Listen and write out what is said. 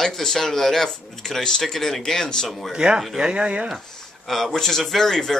Like the sound of that F. Can I stick it in again somewhere? Yeah, you know? Yeah. Which is a very, very